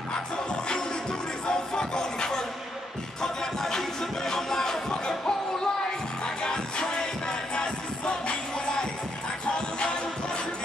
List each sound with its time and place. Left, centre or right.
1.5 s music: centre
6.4 s music: centre